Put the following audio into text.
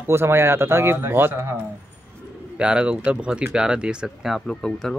आपको समझ आ जाता था कि बहुत प्यारा कबूतर, बहुत ही प्यारा देख सकते हैं आप लोग कबूतर को।